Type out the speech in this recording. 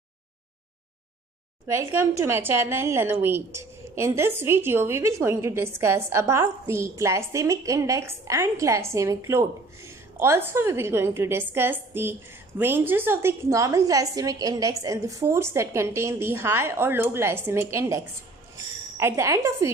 Welcome to my channel Learnovate. In this video, we will going to discuss about the glycemic index and glycemic load. Also, we will going to discuss the ranges of the normal glycemic index and the foods that contain the high or low glycemic index. At the end of